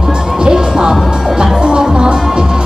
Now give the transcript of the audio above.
レフト松本。